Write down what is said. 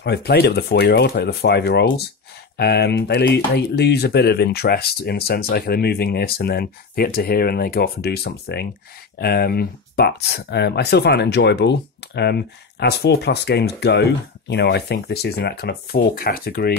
I've played it with a 4-year-old, played it with a 5-year-old. They lose a bit of interest in the sense, okay, they're moving this and then they get to here and they go off and do something. But I still find it enjoyable. As 4+ games go, you know, I think this is in that kind of 4 category.